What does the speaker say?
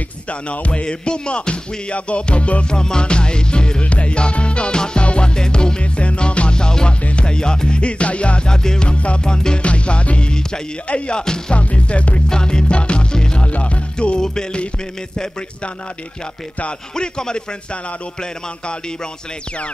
Brixton away, boomer, we a go bubble from a night till day. No matter what they do, me say no matter what they say. Is I that the ranks up on the mic a DJ. Hey, so me say Brixton International. Do believe me, me say Brixton are the capital. We come a different style, I do play the man called the Brown Selection.